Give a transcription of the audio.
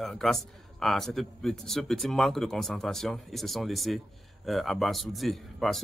Grâce à ce petit manque de concentration, ils se sont laissés abasourdir par ce